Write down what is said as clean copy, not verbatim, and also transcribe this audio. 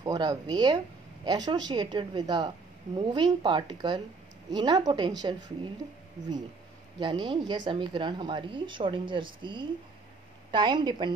For a wave associated with a moving particle in a potential field V। यानी यह समीकरण हमारी श्रोडिंजर्स की टाइम डिपेंडेंट।